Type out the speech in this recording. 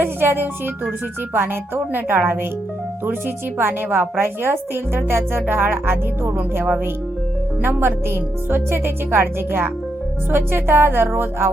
एकादशीच्या दिवशी तुळशीची पाने तोडणे टाळावे. तुळशीची पाने वापरायची असतील तर त्याचं डहाळ आधी तोडून ठेवावे. नंबर 3, स्वच्छतेची काळजी घ्या. स्वच्छता दररोज.